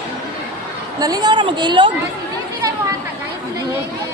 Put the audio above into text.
Nalingaw ra mag-ilog.